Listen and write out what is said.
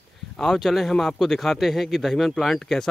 आओ चलें, हम आपको दिखाते हैं कि दहिमन प्लांट कैसा।